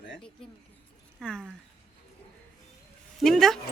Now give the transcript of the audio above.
ಹಾಂ, ನಿಮ್ಮದು?